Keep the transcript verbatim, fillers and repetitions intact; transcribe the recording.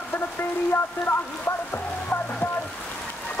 دن تیری آس راہی وڑدی مر جانی۔